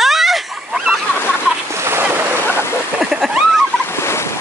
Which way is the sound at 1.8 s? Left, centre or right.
Right.